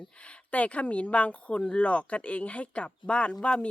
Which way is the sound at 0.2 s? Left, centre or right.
Left.